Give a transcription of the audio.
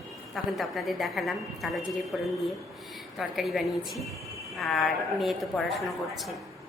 তখন তো আপনাদের দেখালাম কালো জিরে ফোড়ন দিয়ে তরকারি বানিয়েছি। আর মেয়ে তো পড়াশোনা করছে।